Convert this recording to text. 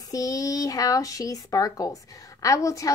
See how she sparkles. I will tell